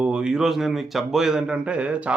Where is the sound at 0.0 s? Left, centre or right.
Centre.